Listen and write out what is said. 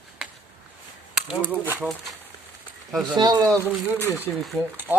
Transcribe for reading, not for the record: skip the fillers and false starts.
Buradan boşalt. Sənə lazımdır neçə.